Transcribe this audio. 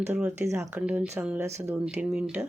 नंतर वरती झाकण ठेवून चांगलं असं 2-3 मिनटं.